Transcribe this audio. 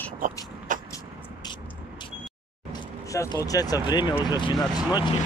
Сейчас получается время уже 12 ночи.